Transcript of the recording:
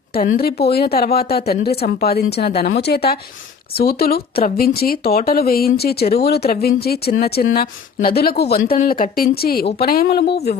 తండ్రి పోయిన తర్వాత తండ్రి సంపాదించిన ధనము చేత సూతులు త్రవ్వించి, తోటలు వేయించి, చెరువులు త్రవ్వించి, చిన్న చిన్న నదులకు వంతెనలు కట్టించి, ఉపనయనములు,